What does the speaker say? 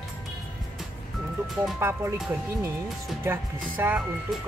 Untuk pompa Polygon ini sudah bisa untuk